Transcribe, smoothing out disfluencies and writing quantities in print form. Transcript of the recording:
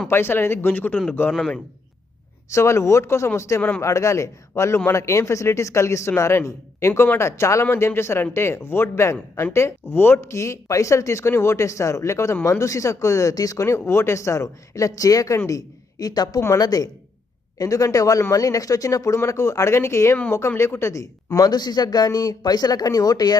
పైసలు అనేది గుంజుకుంటుంది government. So వాళ్ళు ఓట్ కోసం వస్తే మనం అడగాలి, వాళ్ళు మనకు ఏం ఫెసిలిటీస్ కలిగిస్తున్నారని. ఇంకో మాట, చాలామంది ఏం చేస్తారంటే ఓట్ బ్యాంక్ అంటే ఓట్కి పైసలు తీసుకొని ఓటేస్తారు, లేకపోతే మందు సీసా తీసుకొని ఓటేస్తారు. ఇలా చేయకండి, ఈ తప్పు మనదే. ఎందుకంటే వాళ్ళు మళ్ళీ నెక్స్ట్ వచ్చినప్పుడు మనకు అడగనికి ఏం ముఖం లేకుంటుంది. మందు సీసాకు కానీ పైసలకు కానీ ఓటు.